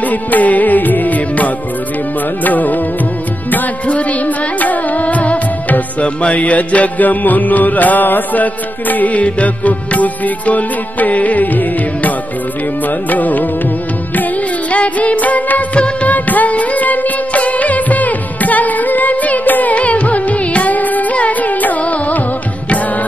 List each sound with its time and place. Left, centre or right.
0.1 s music: left
13.1 s music: left
14.7 s music: left